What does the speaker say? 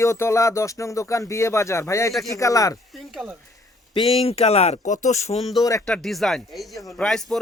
তলা 10 নং দোকান, বিয়ে বাজার। ভাইয়া, এটা কি colour? Pink colour. Pink colour, কত সুন্দর একটা ডিজাইন। প্রাইস।